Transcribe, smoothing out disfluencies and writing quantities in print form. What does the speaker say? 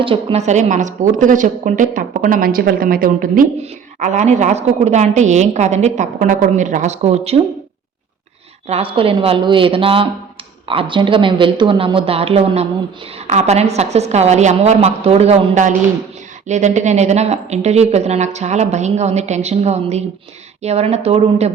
చెప్పుకున్నా సరే మనస్ఫూర్తిగా చెప్పుకుంటే తప్పకుండా మంచి ఫలితం అయితే ఉంటుంది. అలానే రాసుకోకూడదా అంటే ఏం కాదండి, తప్పకుండా కూడా మీరు రాసుకోవచ్చు. రాసుకోలేని వాళ్ళు ఏదైనా అర్జెంటుగా మేము వెళ్తూ ఉన్నాము, దారిలో ఉన్నాము, ఆ పనిని సక్సెస్ కావాలి, అమ్మవారు మాకు తోడుగా ఉండాలి, లేదంటే నేను ఏదైనా ఇంటర్వ్యూకి వెళ్తున్నా, నాకు చాలా భయంగా ఉంది, టెన్షన్గా ఉంది, ఎవరైనా తోడు ఉంటే.